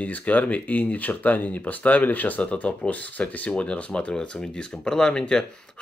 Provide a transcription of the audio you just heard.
Индийской армии, и ни черта они не поставили. Сейчас этот вопрос, кстати, сегодня рассматривается в индийском парламенте.